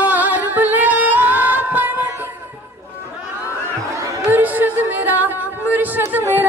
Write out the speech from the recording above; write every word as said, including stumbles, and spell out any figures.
बुल्लिया मुर्शिद मेरा, मुर्शिद मेरा।